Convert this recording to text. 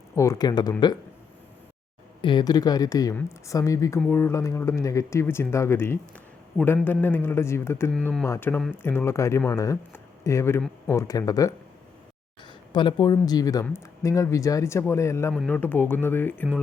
ഓർക്കേണ്ടതുണ്ട്. ഏതൊരു കാര്യത്തെയും സമീപിക്കുമ്പോഴുള്ള നിങ്ങളുടെ നെഗറ്റീവ് ചിന്താഗതി ഉടൻ തന്നെ നിങ്ങളുടെ ജീവിതത്തിൽ നിന്നും മാറ്റണം എന്നുള്ള കാര്യമാണ് ഏവരും ഓർക്കേണ്ടത്. പലപ്പോഴും ജീവിതം നിങ്ങൾ വിചാരിച്ച പോലെയല്ല മുന്നോട്ട് പോകുന്നത് എന്നുള്ള.